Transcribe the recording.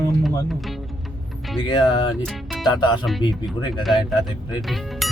Mong ano. Hindi kaya tataas ang BP ko rin, kagaya ng Tatay Freddy.